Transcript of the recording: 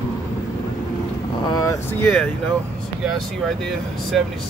So yeah, you know, so you guys see right there, 70.